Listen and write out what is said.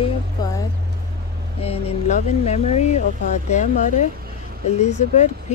Of God, and in loving memory of our dear mother, Elizabeth P.